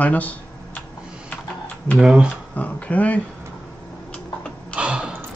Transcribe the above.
Highness? No. Okay.